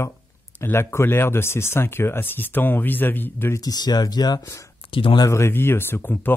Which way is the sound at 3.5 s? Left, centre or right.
Left.